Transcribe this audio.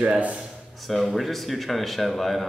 Dress. So we're just here trying to shed light on.